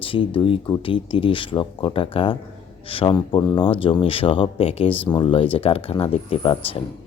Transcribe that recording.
2 কোটি 30 লক্ষ টাকা সম্পূর্ণ জমিসহ প্যাকেজ মূল্য। এই যে কারখানা দেখতে পাচ্ছেন।